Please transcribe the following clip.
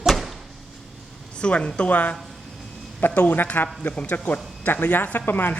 ส่วนตัว ประตูนะครับ เดี๋ยวผมจะกดจากระยะสักประมาณ